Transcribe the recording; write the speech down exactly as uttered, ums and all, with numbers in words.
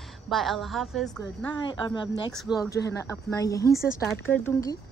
Bye, अल्लाह हाफिज़, good night. और मैं अब नेक्स्ट व्लॉग जो है ना अपना यहीं से स्टार्ट कर दूँगी।